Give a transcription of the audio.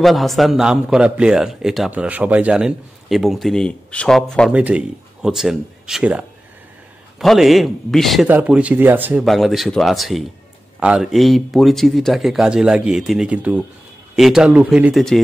আল হাসান নাম করা প্লেয়ার, এটা আপনারা সবাই জানেন, এবং তিনি সব ফরম্যাটেই হচ্ছেন সেরা। ফলে বিশ্বে তার পরিচিতি আছে, বাংলাদেশে তো আছেই। আর এই পরিচিতিটাকে কাজে লাগিয়ে তিনি কিন্তু এটা লুফে নিতে চেয়ে।